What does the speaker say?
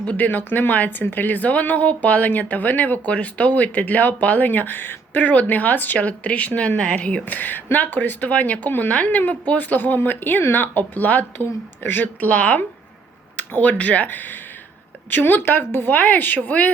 Будинок не має централізованого опалення та ви не використовуєте для опалення природний газ чи електричну енергію, на користування комунальними послугами і на оплату житла. Отже, чому так буває, що ви